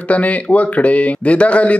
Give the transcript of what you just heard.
پوښتنې وکړې. د دغه.